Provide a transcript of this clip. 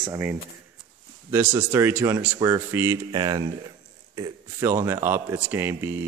I mean, this is 3,200 square feet, and filling it up, it's going to be